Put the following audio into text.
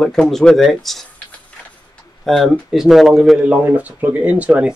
That comes with it is no longer really long enough to plug it into anything.